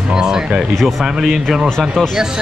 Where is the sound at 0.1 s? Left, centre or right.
Centre.